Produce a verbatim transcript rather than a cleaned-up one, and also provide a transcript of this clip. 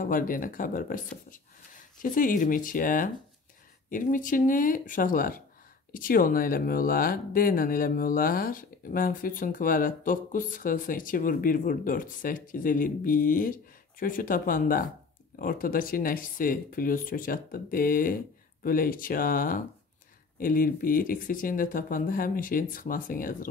Var deyənə K bərabər sıfır. Keçək iyirmi ikiyə. iyirmi ikini uşaqlar iki yolla eləmək olar. D ilə eləmək olar. Mənfi üçün kvadrat doqquz çıxılsın iki vur bir vur dörd səkkiz eləyir bir. Kökü tapanda ortadakı nəksi plus kök atdı D bölə iki A eləyir bir. X ikini də tapanda həmin şeyin çıxmasını yazırıq.